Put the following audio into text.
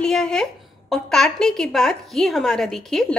लिया है और काटने के बाद ये हमारा देखिए।